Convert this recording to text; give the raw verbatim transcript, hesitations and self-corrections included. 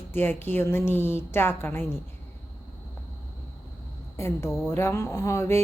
വൃത്തിയാക്കി ഒന്ന് നീറ്റാക്കണം ഇനി. എന്തോരം.